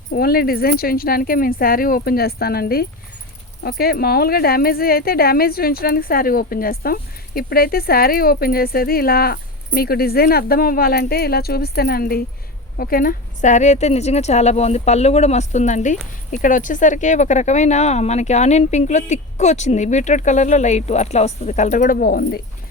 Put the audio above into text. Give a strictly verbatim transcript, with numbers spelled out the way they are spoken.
Only design చూపించడానికే మేము sari open చేస్తానండి. Okay, మామూలుగా డ్యామేజ్ అయితే డ్యామేజ్ చూపించడానికి శారీ ఓపెన్ చేస్తాం. ఇప్పుడైతే శారీ ఓపెన్ చేసేది ఇలా మీకు డిజైన్ అర్థం అవ్వాలంటే ఇలా చూపిస్తానండి. ఓకేనా? శారీ అయితే నిజంగా చాలా బాగుంది. పళ్ళు కూడా మస్తుందండి. ఇక్కడ వచ్చేసరికి ఒక రకమైన మనకి ఆనియన్ పింక్లో థిక్ వచ్చింది, బీట్రూట్ కలర్లో లైట్ అట్లా వస్తుంది. కలర్ కూడా బాగుంది.